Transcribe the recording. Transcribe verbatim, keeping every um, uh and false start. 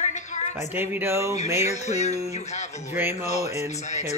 By Davido, Mayorkun, Dremo, and Perry.